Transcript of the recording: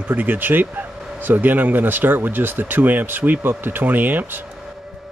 Pretty good shape. So again, I'm going to start with just the 2 amp sweep up to 20 amps.